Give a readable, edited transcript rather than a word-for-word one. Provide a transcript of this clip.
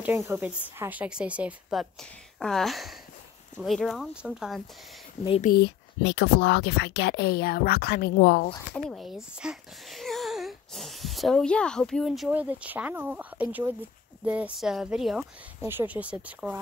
During COVID, hashtag stay safe. But later on sometime, maybe make a vlog if I get a rock climbing wall. Anyways, so yeah, hope you enjoy the channel, enjoyed this video. Make sure to subscribe.